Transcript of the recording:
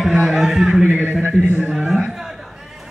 வெற்றி புள்ளிகளை தட்டி செல்வாரா?